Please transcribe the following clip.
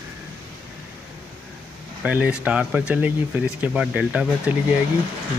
पहले स्टार पर चलेगी, फिर इसके बाद डेल्टा पर चली जाएगी।